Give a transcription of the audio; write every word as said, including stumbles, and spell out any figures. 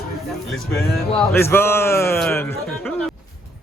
Lisbon. Lisbon.